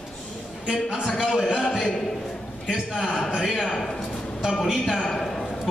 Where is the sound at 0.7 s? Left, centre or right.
Centre.